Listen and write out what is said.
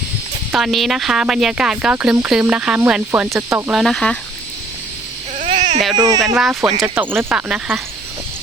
ตอนนี้นะคะ บรรยากาศก็ครึ้มๆนะคะ เหมือนฝนจะตกแล้วนะคะ เดี๋ยวดูกันว่าฝนจะตกหรือเปล่านะคะ